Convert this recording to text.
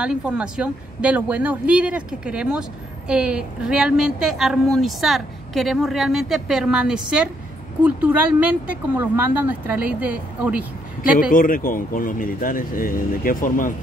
Información de los buenos líderes que queremos realmente armonizar, queremos realmente permanecer culturalmente como los manda nuestra ley de origen. ¿Qué ocurre con los militares? ¿De qué forma?